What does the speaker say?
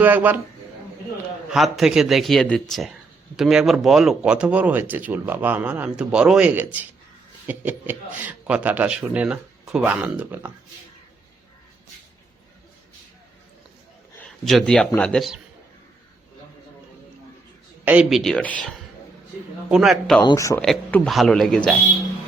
একবার হাত থেকে দেখিয়ে দিচ্ছে, তুমি একবার বলো কত বড় হয়েছে চুল বাবা আমার, আমি তো বড় হয়ে গেছি। কথাটা শুনে না খুব আনন্দ পেলাম। যদি আপনাদের এই ভিডিওর কোনো একটা অংশ একটু ভালো লেগে যায়,